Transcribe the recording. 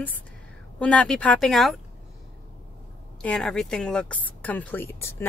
Will not be popping out, and everything looks complete.